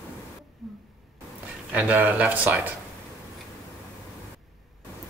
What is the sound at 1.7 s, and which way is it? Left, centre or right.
Speech, centre.